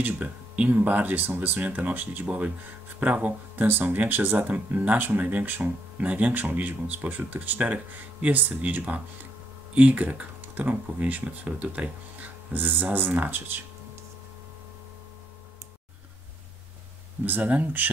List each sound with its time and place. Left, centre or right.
0.7 s speech: right
3.6 s speech: right
17.2 s speech: right